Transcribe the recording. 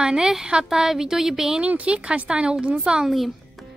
Hatta videoyu beğenin ki kaç tane olduğunuzu anlayayım.